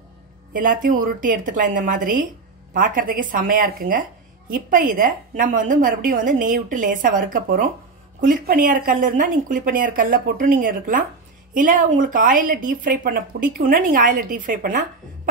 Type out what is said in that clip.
எல்லாத்தையும் உருட்டி எடுத்துக்கலாம். இந்த மாதிரி பார்க்கறதுக்கே செம்மையாக இருக்குங்க. இப்போ இதை நம்ம வந்து மறுபடியும் வந்து நெய் விட்டு லேசாக வறுக்க போகிறோம். குழிப்பணியார கல் இருந்தால் நீங்கள் குழிப்பணியார கல்லை போட்டு நீங்கள் இருக்கலாம். இல்லை உங்களுக்கு ஆயிலில் டீப் ஃப்ரை பண்ண பிடிக்கும்னா நீங்கள் ஆயிலில் டீப் ஃப்ரை பண்ணலாம்.